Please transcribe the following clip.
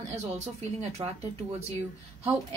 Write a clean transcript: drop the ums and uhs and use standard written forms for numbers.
Is also feeling attracted towards you. However,